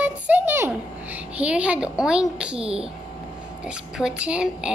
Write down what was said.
Singing. Here he had Oinky. Let's put him